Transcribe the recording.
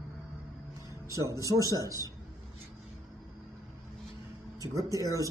So the source says, to grip the arrows